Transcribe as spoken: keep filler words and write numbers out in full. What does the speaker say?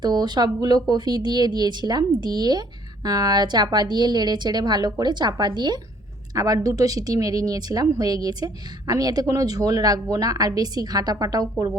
তো সবগুলো কফি দিয়ে দিয়েছিলাম, দিয়ে চাপা দিয়ে নেড়ে চেড়ে ভালো করে চাপা দিয়ে আবার দুটো সিটি মেরে নিয়েছিলাম, হয়ে গিয়েছে। আমি এতে কোনো ঝোল রাখবো না আর বেশি ঘাঁটা পাটাও করবো।